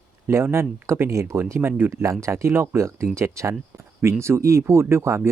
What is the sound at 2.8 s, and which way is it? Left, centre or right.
Speech, right.